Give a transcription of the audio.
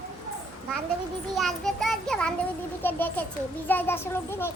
বান্ধবী দিদি আসবে তো আজকে, বান্ধবী দিদিকে দেখেছি বিজয় দশমীর দিন।